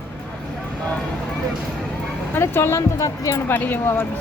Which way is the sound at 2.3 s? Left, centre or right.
Left.